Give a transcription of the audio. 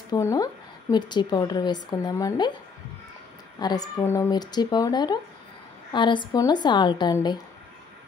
Spoon మిర్చి powder వేసుకుందామండి. అర స్పూను మిర్చి పౌడరు, అర స్పూను సాల్ట్ అండి.